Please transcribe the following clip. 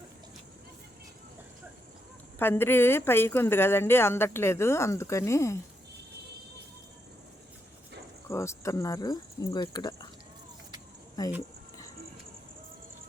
పందిరి పైకి ఉంది కదండి, అందట్లేదు, అందుకని కోస్తున్నారు. ఇంకో ఇక్కడ అవి.